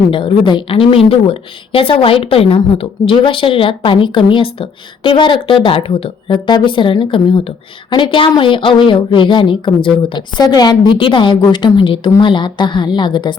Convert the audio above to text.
हृदय आणि मेंदूवर याचा वाईट परिणाम होतो. जेव्हा शरीरात पाणी कमी असतं तेव्हा रक्त दाट होतं, रक्ताभिसरण कमी होतं आणि त्यामुळे अवयव वेगाने कमजोर होतात. सगळ्यात भीतीदायक गोष्ट म्हणजे तुम्हाला तहान लागत.